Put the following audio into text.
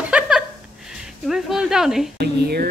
You may fall down eh. A year.